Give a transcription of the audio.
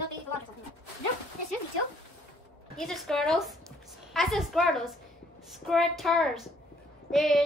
No, there's too. These are Squirtles. I said Squirtles. Squirters. There's.